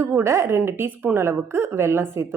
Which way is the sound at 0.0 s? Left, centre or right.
Right.